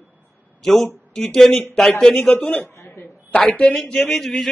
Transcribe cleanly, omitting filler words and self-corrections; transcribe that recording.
જેવું ટાઇટેનિક હતું ને, ટાઇટેનિક જેવી જ વીજળી.